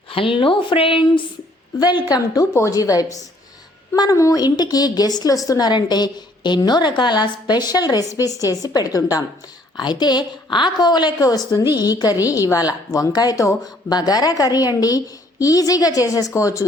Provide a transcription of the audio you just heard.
Hello friends, welcome to Poji vibes. మనము ఇంటికి గెస్ట్లు వస్తున్నారంటే ఎన్నో రకాల స్పెషల్ రెసిపీస్ చేసి పెడుతుంటాం. అయితే ఆ కోవలోకి వస్తుంది ఈ కర్రీ. ఇవాళ వంకాయతో బగారా కర్రీ అండి. ఈజీగా చేసేసుకోవచ్చు.